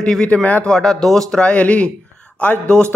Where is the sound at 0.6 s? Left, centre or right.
Centre.